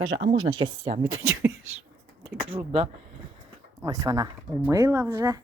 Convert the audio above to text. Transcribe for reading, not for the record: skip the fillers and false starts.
Каже: "А можна частями, ти чуєш?" Я кажу: "Да". Ось вона умила вже.